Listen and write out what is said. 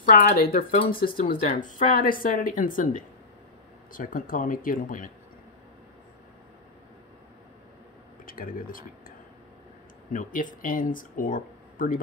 Friday. Their phone system was down Friday, Saturday, and Sunday. So I couldn't call and make you an appointment. But you gotta go this week. No ifs, ands, or birdie.